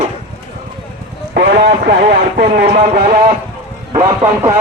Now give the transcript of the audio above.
कोणास काही अडचण निर्माण झाल्यास ग्रामपंचायत.